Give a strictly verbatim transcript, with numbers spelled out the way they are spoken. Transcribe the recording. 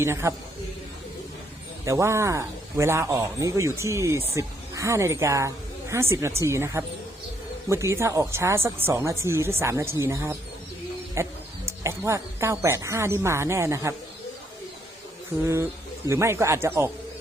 นะครับ แต่ว่าเวลาออกนี่ก็อยู่ที่ สิบห้านาฬิกาห้าสิบนาทีนะครับ เมื่อกี้ถ้าออกช้าสัก สอง นาทีหรือ สาม นาทีนะครับ แอดแอดว่า เก้าแปดห้า นี่มาแน่นะครับ คือหรือไม่ก็อาจจะออก